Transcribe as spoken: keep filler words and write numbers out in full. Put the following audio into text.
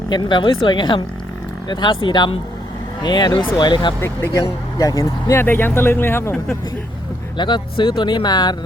เห็นแบบว่าสวยงามแต่ทาสีดำเนี่ยดูสวยเลยครับ เด็กเด็กยังอยากเห็น เนี่ยเด็กยังตะลึงเลยครับผม แล้วก็ซื้อตัวนี้มา